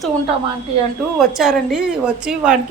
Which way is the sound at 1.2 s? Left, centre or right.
Centre.